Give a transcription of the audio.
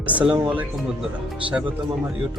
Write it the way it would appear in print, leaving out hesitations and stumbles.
আসসালামু আলাইকুম বন্ধুরা, স্বাগতম আমার ইউটিউব।